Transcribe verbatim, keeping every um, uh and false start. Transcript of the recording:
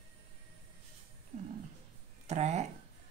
tre.